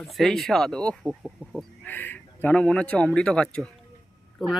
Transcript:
সেই স্বাদ, ও হো হো হো। জানো মনে হচ্ছে অমৃত খাচ্ছ। তোমরা।